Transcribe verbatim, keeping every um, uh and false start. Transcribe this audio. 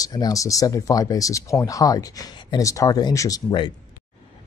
Announced a seventy-five basis point hike in its target interest rate.